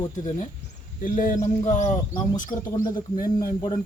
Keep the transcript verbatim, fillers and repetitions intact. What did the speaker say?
ಓದ್ತಿದ್ದೇನೆ. ಇಲ್ಲಿ ನಮ್ಗೆ ನಾವು ಮುಷ್ಕರ ತೊಗೊಂಡಿದ್ದಕ್ಕೆ ಮೇನ್ ಇಂಪಾರ್ಟೆಂಟ್.